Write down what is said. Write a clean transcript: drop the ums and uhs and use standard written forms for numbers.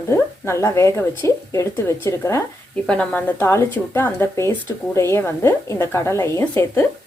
நல்லா வேக வச்சு எடுத்து வச்சுருக்கிறேன். இப்போ நம்ம அந்த தாளித்து விட்டு அந்த பேஸ்ட்டு கூடயே வந்து இந்த கடலையும் சேர்த்து